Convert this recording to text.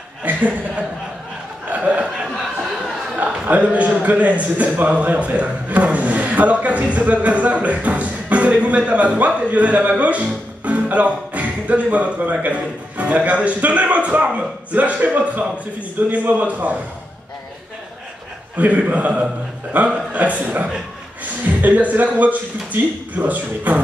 Ah non, mais je le connais, c'est pas un vrai en fait. Alors Catherine, c'est très très simple. Vous allez vous mettre à ma droite et Lionel à ma gauche. Alors, donnez-moi votre main, Catherine. Et regardez, je suis... Donnez votre arme! Lâchez votre arme, c'est fini, donnez-moi votre arme. Oui, oui, bah... Hein? Merci, hein. Eh bien, c'est là qu'on voit que je suis tout petit. Plus rassuré.